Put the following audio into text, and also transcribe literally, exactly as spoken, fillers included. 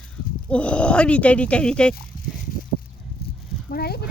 โอ้ยดีใจดีใจดีใจ มาไหน.